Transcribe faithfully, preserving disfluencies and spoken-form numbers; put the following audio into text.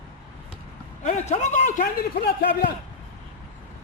Evet, çabuk ol, kendini fırlat ya biraz.